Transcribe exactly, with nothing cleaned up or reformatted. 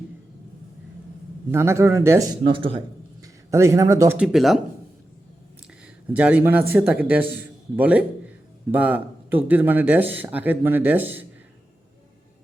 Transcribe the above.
নানা কারণে ড্যাশ নষ্ট হয়। তাহলে এখানে আমরা দশটি পেলাম। যার ইমান আছে তাকে ড্যাশ বলে, বা তকদির মানে ড্যাশ, আকায়েদ মানে ড্যাশ।